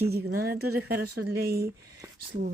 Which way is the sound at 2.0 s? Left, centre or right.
Centre.